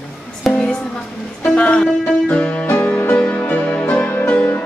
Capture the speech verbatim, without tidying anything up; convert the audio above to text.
Mas mabilis na makita.